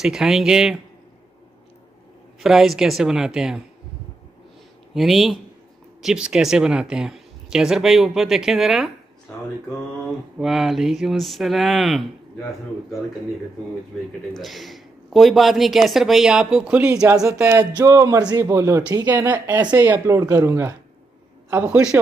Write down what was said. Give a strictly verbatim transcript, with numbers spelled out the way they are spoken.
सिखाएंगे फ्राइज़ कैसे बनाते हैं, यानी चिप्स कैसे बनाते हैं। कैसर भाई ऊपर देखें ज़रा। अस्सलाम वालेकुम। वालेकुम अस्सलाम। कोई बात नहीं कैसर भाई, आपको खुली इजाज़त है, जो मर्ज़ी बोलो, ठीक है ना, ऐसे ही अपलोड करूँगा। अब खुश हो।